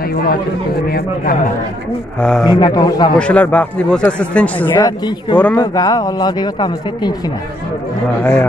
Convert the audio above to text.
Yo'l ochib qizimga ham rahmat. Ha. O'shalar baxtli bo'lsa, siz tinchsizda, to'g'rimi? Ha, Allohga yotamiz tinchgina. Ha.